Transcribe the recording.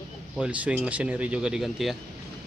Oil swing machinery juga diganti ya.